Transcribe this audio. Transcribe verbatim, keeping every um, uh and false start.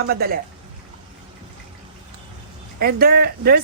Madali. And there, there's